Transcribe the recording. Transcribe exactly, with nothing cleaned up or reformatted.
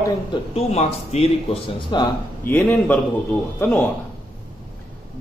Two marks theory questions ನ ಏನೇನ್ ಬರಬಹುದು ಅಂತ ನೋಡೋಣ.